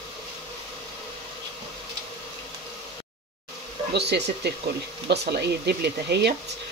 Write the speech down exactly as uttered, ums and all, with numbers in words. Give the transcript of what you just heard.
بصي يا ست الكل، بصله إيه دبلت اهيت.